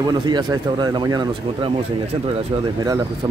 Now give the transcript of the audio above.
Buenos días, a esta hora de la mañana nos encontramos en el centro de la ciudad de Esmeraldas, justamente.